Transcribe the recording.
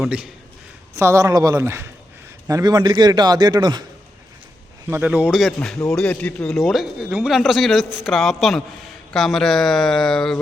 വണ്ടി സാധാരണ പോലെ തന്നെ. ഞാനിപ്പോൾ ഈ വണ്ടിയിൽ കയറിയിട്ട് ആദ്യമായിട്ടാണ് മറ്റേ ലോഡ് കയറ്റണേ. ലോഡ് കയറ്റിയിട്ട് ലോഡ് ഇതിന് മുമ്പ് 2 പ്രാവശ്യം കയറ്റി, അത് സ്ക്രാപ്പാണ്. കാമര.